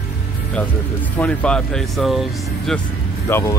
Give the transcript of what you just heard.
Because if it's 25 pesos, just double